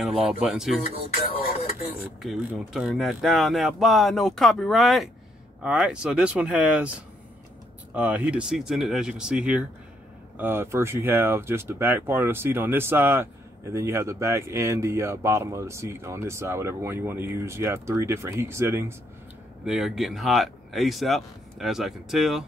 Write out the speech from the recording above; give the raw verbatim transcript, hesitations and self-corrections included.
Analog buttons here. Okay, we're gonna turn that down now. Bye, no copyright. All right, so this one has uh, heated seats in it, as you can see here. Uh, first you have just the back part of the seat on this side, and then you have the back and the uh, bottom of the seat on this side, whatever one you want to use. You have three different heat settings. They are getting hot ASAP, as I can tell.